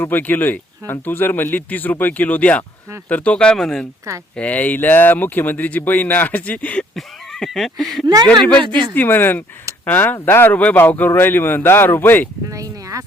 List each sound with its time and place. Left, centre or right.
0.0 s speech: left; by 3.8 s centre
4.4 s speech: centre
6.9 s a sound: centre
8.0 s speech: right
8.3 s speech: centre
8.6 s speech: right
9.0 s speech: left
12.5 s a sound: right